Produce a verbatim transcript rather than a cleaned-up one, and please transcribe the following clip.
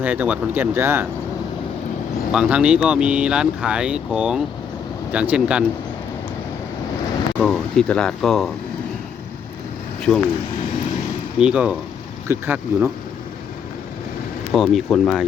แพจังหวัดขอนแก่นจ้า ฝั่งทางนี้ก็มีร้านขายของ อย่างเช่นกัน ก็ที่ตลาดก็ ช่วง นี้ก็คึกคักอยู่เนาะ ก็มีคนมา